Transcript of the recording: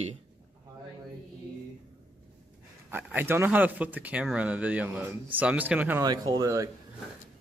Hi, Mikey. I don't know how to flip the camera in a video mode, so I'm just gonna kind of like hold it like.